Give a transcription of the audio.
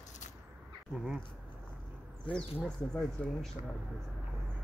Predsjednik mjesne zajednice, on ništa radi.